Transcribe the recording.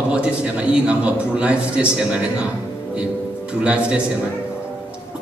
Baw hte seng ai i nga gaw, pro life hte seng ai rai nga, pro life hte seng ai.